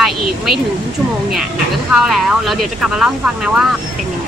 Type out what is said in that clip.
อีกไม่ถึงครึ่งชั่วโมงเนี่ยหนังก็จะเข้าแล้วแล้วเดี๋ยวจะกลับมาเล่าให้ฟังนะว่าเป็นยังไง